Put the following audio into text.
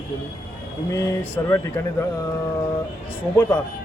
केली. तुम्ही सर्व ठिकाणी सोबत आहात.